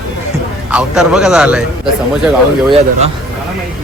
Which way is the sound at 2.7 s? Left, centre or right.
Centre.